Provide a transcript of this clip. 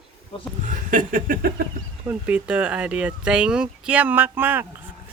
คุณปีเตอร์ไอเดียเจ๋งเยี่ยมมากๆ